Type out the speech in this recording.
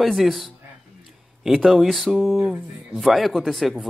Faz isso. Então isso vai acontecer com